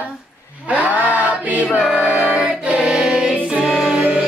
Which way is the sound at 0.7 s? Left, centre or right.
Right.